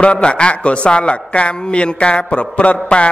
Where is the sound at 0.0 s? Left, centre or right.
Left.